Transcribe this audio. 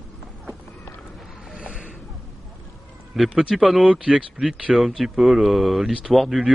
Les petits panneaux qui expliquent un petit peu l'histoire du lieu.